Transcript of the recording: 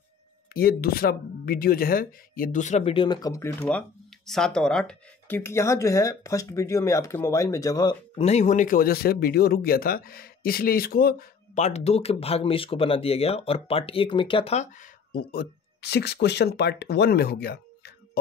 ये दूसरा वीडियो जो है, ये दूसरा वीडियो में कंप्लीट हुआ 7 और 8, क्योंकि यहाँ जो है फर्स्ट वीडियो में आपके मोबाइल में जगह नहीं होने की वजह से वीडियो रुक गया था, इसलिए इसको पार्ट 2 के भाग में इसको बना दिया गया। और पार्ट 1 में क्या था, 6 क्वेश्चन पार्ट 1 में हो गया।